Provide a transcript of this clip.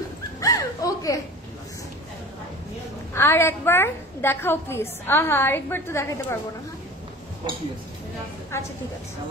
ওকে, আর একবার দেখাও প্লিজ। আহা, আরেকবার তো দেখাইতে পারবো না। আচ্ছা, ঠিক আছে।